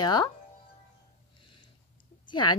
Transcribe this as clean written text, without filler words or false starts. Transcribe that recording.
제.